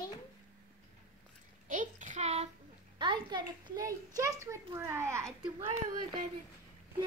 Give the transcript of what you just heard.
I'm gonna play chess with Mariah, and tomorrow we're gonna play.